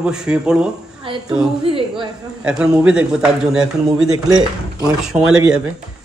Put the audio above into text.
শুয়ে পড়বো। তো এখন মুভি দেখবো, তার জন্য এখন মুভি দেখলে অনেক সময় লেগে যাবে।